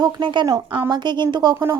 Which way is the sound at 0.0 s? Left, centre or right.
Right.